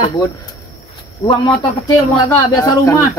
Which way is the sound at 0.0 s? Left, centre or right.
Centre.